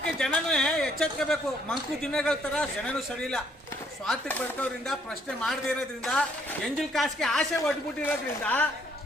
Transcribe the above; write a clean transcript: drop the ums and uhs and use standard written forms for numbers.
ಜನನೂ ಎಚ್ಚೆತ್ಕೋಬೇಕು. ಮಂಕು ದಿನಗಳ ಥರ ಜನನೂ ಸರಿ ಇಲ್ಲ. ಸ್ವಾರ್ಥಕ್ಕೆ ಬದುಕೋದ್ರಿಂದ, ಪ್ರಶ್ನೆ ಮಾಡದೇ ಇರೋದ್ರಿಂದ, ಎಂಜಲ್ ಕಾಸಿಗೆ ಆಸೆ ಒಡ್ಬಿಟ್ಟಿರೋದ್ರಿಂದ.